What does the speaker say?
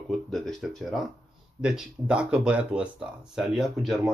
De deștept ce era. Deci, dacă băiatul ăsta se alia cu Germania,